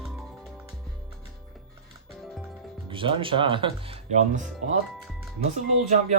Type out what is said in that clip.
Güzelmiş ha. Yalnız. Aa, nasıl wall jump?